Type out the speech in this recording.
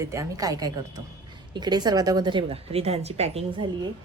ते आम्ही काय काय करतो. इकडे सर्वात अगोदर हे बघा, रिधानची पॅकिंग झाली आहे.